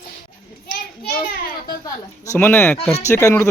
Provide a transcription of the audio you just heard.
ಸುಮ್ಮನೆ ಖರ್ಚಿಕಾಯಿ ನೋಡಿದ್ರೆ.